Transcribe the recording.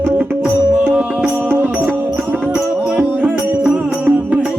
उपमा. पंढरीचा.